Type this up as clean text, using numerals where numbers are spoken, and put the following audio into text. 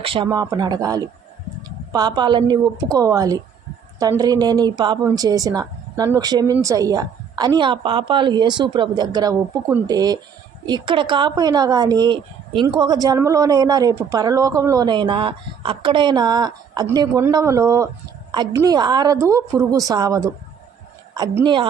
క్షమాపణ అడగాలి, పాపాలన్నీ ఒప్పుకోవాలి. తండ్రి, నేను ఈ పాపం చేసిన, నన్ను క్షమించయ్యా అని ఆ పాపాలు యేసు ప్రభు దగ్గర ఒప్పుకుంటే ఇక్కడ కాకపోయినా కానీ ఇంకొక జన్మలోనైనా, రేపు పరలోకంలోనైనా, అక్కడైనా అగ్నిగుండంలో అగ్ని ఆరదు, పురుగు సావదు. అగ్ని.